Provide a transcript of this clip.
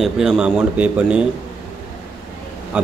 எப்படி நம்ம amount pay பண்ணி.